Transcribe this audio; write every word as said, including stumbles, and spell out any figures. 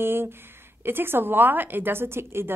It takes a lot. It doesn't take it.